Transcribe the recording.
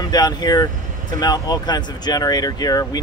Down here to mount all kinds of generator gear. We